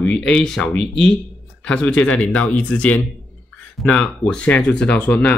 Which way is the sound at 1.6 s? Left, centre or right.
Left.